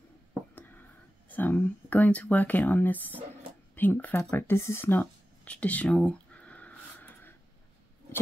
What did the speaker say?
So I'm going to work it on this pink fabric. This is not traditional.